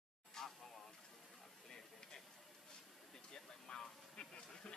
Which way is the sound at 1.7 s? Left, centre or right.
Left.